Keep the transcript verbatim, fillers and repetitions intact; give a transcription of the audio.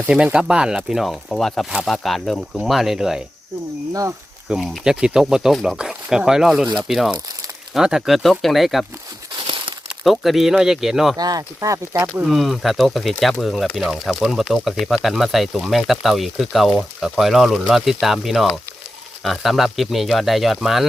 สิแม่นกลับบ้านล่ะพี่น้องเพราะว่าสภาพอากาศเริ่มครึ้มมาเรื่อย คือเนาะ ๆครึ้มจักสิตกบ่ตกดอก ก็คอยรอลุ้นล่ะพี่น้องเนาะถ้าเกิดตกจังไดกับตกก็ดีเนาะยายเกดเนาะ จ้าสิพาไปจับอึ่ง อืมถ้าตกก็สิจับเอิงล่ะพี่น้องถ้าฝนบ่ตกก็สิพากันมาใส่ตุ่มแมงตับเต่าอีกคือเก่าก็คอยรอลุ้นรอติดตามพี่น้องอ่ะสำหรับคลิปนี้ยอดได้ยอดมัน